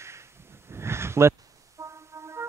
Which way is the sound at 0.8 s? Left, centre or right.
Right.